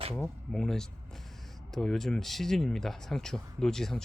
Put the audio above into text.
먹는 또 요즘 시즌입니다. 상추, 노지 상추.